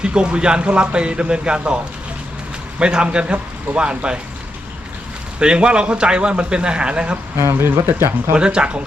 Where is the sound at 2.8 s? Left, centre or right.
Right.